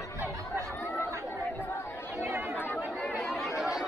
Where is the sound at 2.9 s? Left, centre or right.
Centre.